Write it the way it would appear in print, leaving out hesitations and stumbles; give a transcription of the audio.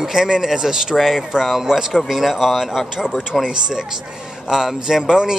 Who came in as a stray from West Covina on October 26th. Zamboni